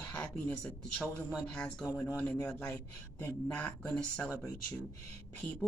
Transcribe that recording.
Happiness that the chosen one has going on in their life, they're not going to celebrate you. People.